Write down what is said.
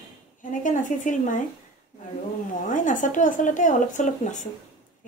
সেনেকৈ নাচিছিল মায়ে। আৰু মই নাচাটো আচলতে অলপ চলপ নাচোঁ।